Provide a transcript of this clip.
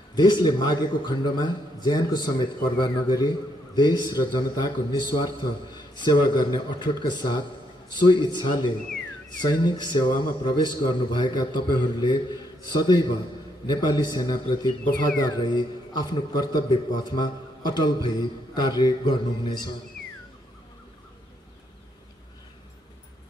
देशले मागेको खण्डमा ज्यानको समेत पर्वाह नगरी देश र जनताको निस्वार्थ सेवा गर्ने अठोटका साथ सो इच्छाले सैनिक सेवामा प्रवेश गर्नुभएका तपाईहरूले सदैव नेपाली सेनाप्रति वफादार रही आफ्नो कर्तव्य पथमा अटल भई कार्य गर्नुहुनेछ।